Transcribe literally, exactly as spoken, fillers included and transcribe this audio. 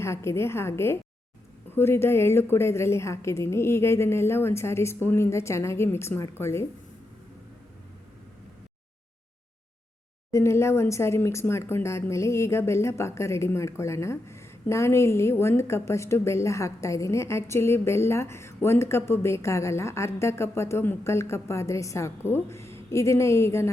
ಹಾಕಿದೆ. ಹಾಗೆ ಹುರಿದ ಎಳ್ಳು ಕೂಡ ಇದರಲ್ಲಿ ಹಾಕಿದ್ದೀನಿ. ಈಗ ಇದನ್ನೆಲ್ಲ ಒಂದು ಸಾರಿ ಸ್ಪೂನಿಂದ ಚೆನ್ನಾಗಿ ಮಿಕ್ಸ್ ಮಾಡ್ಕೊಳ್ಳಿ. ಇದನ್ನೆಲ್ಲ ಒಂದು ಸಾರಿ ಮಿಕ್ಸ್ ಮಾಡ್ಕೊಂಡಾದಮೇಲೆ ಈಗ ಬೆಲ್ಲ ಪಾಕ ರೆಡಿ ಮಾಡ್ಕೊಳ್ಳೋಣ. ನಾನು ಇಲ್ಲಿ ಒಂದು ಕಪ್ಪಷ್ಟು ಬೆಲ್ಲ ಹಾಕ್ತಾಯಿದ್ದೀನಿ. ಆ್ಯಕ್ಚುಲಿ ಬೆಲ್ಲ ಒಂದು ಕಪ್ಪು ಬೇಕಾಗಲ್ಲ, ಅರ್ಧ ಕಪ್ ಅಥವಾ ಮುಕ್ಕಾಲು ಕಪ್ ಆದರೆ ಸಾಕು. ಇದನ್ನು ಈಗ.